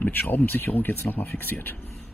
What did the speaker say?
Mit Schraubensicherung jetzt nochmal fixiert.